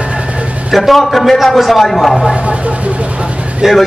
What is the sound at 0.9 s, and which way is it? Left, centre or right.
Speech, centre.